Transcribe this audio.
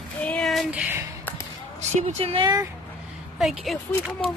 And see what's in there. Like, if we come over